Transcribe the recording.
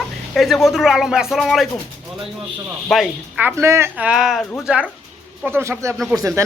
এই যে বদরুল আলম ভাই, আসসালামু আলাইকুম। ওয়ালাইকুম আসসালাম। ভাই, আপনি রোজার প্রথম সপ্তাহে আপনি পড়ছেন, তাই?